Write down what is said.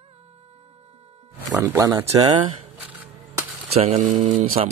Pelan-pelan aja, jangan sampai.